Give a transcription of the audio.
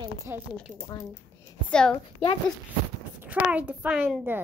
And taking to one. So you have to try to find the